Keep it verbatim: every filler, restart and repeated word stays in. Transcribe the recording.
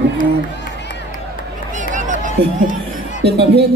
ครับ เป็นประเภท